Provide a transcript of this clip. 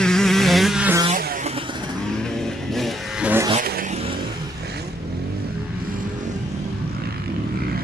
(no speech)